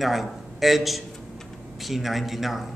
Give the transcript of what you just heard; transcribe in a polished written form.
Edge P99.